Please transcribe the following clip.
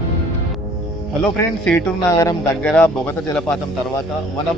hello friends, ఏటూరు నాగారం దగ్గర బొగత జలపాతం తర్వాత వన్ ఆఫ్